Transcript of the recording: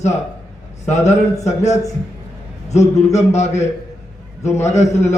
साधारण सगळ्याच जो दुर्गम भाग आहे, जो मागासलेला.